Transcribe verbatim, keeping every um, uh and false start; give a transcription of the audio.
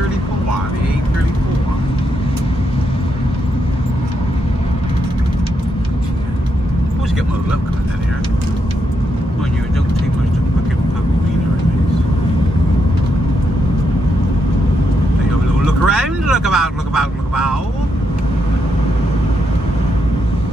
thirty-four, the A thirty-four. Always get muddled up coming down here. Mind you, it don't take much to fucking poke me nowadays. Have a little look around, look about, look about, look about.